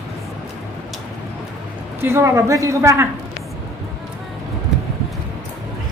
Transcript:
Ki ko ba be ki ko ba ha.